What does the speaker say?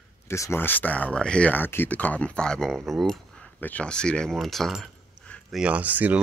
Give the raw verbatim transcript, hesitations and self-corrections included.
This my style right here. I keep the carbon fiber on the roof. Let y'all see that one time. Then y'all see the